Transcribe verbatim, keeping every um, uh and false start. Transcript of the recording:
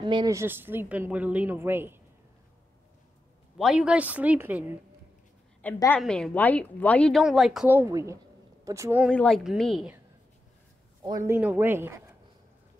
Batman is just sleeping with Lena Ray. Why you guys sleeping? And Batman, why why you don't like Chloe, but you only like me or Lena Ray?